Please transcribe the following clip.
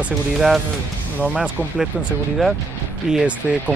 Seguridad, lo más completo en seguridad y con